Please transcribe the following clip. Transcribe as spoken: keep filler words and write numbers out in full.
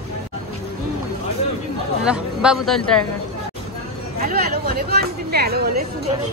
ल बाबु तैँले ट्राई गर। हेलो हेलो भनेको अनि तिमीले हेलो भने सुनेर।